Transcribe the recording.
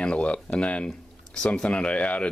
Handle up. And then something that I added